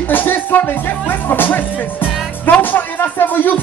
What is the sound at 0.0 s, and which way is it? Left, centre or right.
Music, left.